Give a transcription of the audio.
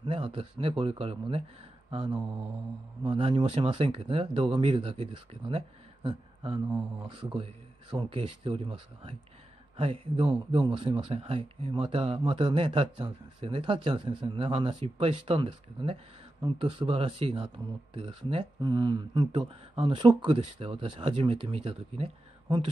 ね、私ね、これからもね、まあ、何もしませんけどね、動画見るだけですけどね、うん、すごい尊敬しております。はい。はい、どうも、どうもすいません。はい。また、またね、たっちゃん先生ね、たっちゃん先生のね、話いっぱいしたんですけどね、本当素晴らしいなと思ってですね、うん、本当、ショックでしたよ、私、初めて見たときね。本当。